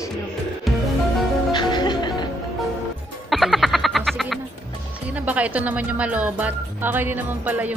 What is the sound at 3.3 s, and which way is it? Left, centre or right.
Frog, centre.